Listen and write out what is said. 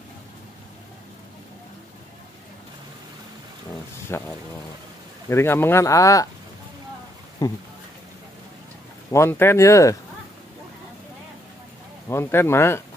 Masya Allah. Ngiring amengan, A. Ngonten ya. Ngonten, Mak.